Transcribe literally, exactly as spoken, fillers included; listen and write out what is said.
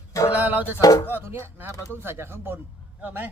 เวลาเราจะใส่ก็ตรงเนี้ยนะครับ เราต้องใส่จากข้างบนเข้าไหม